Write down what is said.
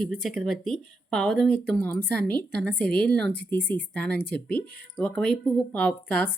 శిబి చక్రవర్తి పావురం ఎత్తు మాంసాన్ని తన శరీరంలోంచి తీసి ఇస్తానని చెప్పి ఒకవైపు త్రాసు.